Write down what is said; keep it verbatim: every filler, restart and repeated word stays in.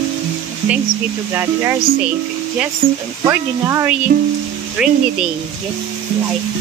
Thanks be to God, we are safe. Just an ordinary rainy day, just like.